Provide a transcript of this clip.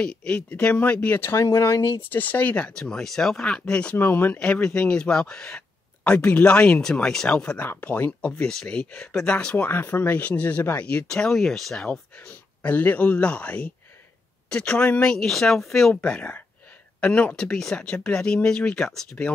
There might be a time when I need to say that to myself. At this moment, everything is well. I'd be lying to myself at that point, obviously, but that's what affirmations is about. You tell yourself a little lie to try and make yourself feel better and not to be such a bloody misery guts, to be honest.